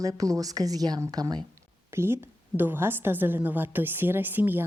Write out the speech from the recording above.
Плоске з ямками. Плід – довгаста зеленувато-сіра сім'я.